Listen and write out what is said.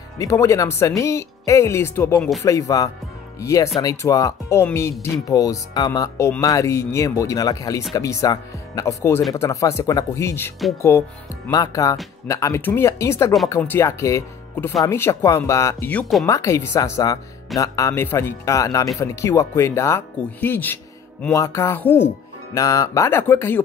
Ni pamoja na msanii A-list wa Bongo Flava, yes, anaitwa Ommy Dimpoz ama Omari Nyembo jina lake halisi kabisa, na of course amepata nafasi ya kwenda kuhij huko Maka, na ametumia Instagram account yake kutufahamisha kwamba yuko Maka hivi sasa na amefanikiwa kwenda kuhij mwaka huu. Na baada ya kuweka hiyo